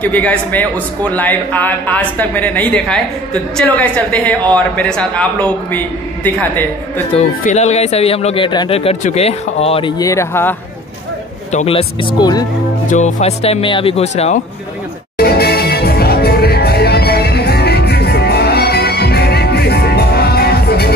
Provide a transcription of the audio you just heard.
क्योंकि गाइस मैं उसको लाइव आज तक मैंने नहीं देखा है। तो चलो गाइस चलते हैं और मेरे साथ आप लोग भी दिखाते हैं। तो फिलहाल गाइस अभी हम लोग गेट एंटर कर चुके हैं और ये रहा डगलस स्कूल, जो फर्स्ट टाइम मैं अभी घुस रहा हूँ।